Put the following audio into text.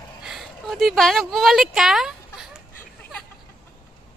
O, diba? Nagbumalik ka?